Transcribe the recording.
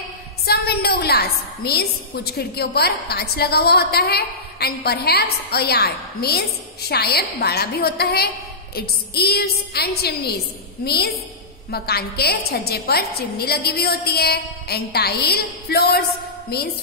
Some window glass means कुछ खिड़कियों पर कांच लगा हुआ होता है। And perhaps a yard means शायद बाड़ा भी होता है। Its eaves and chimneys means मकान के छज्जे पर चिमनी लगी हुई होती है। And tile floors means.